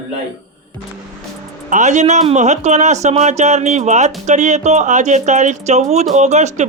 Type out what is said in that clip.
આજના મહત્વના સમાચારની વાત કરીએ તો આજે તારીખ 14 ઓગસ્ટ.